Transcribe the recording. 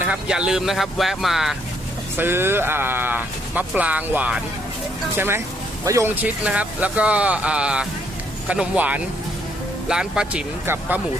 นะครับ อย่าลืมนะครับ แวะมา ซื้อ มะปรางหวาน ใช่ไหมมะยงชิดนะครับ แล้วก็ ขนมหวาน ร้านป้าจิ๋มกับป้าหมู